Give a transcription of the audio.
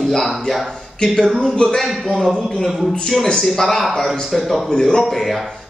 Finlandia, che per lungo tempo hanno avuto un'evoluzione separata rispetto a quella europea.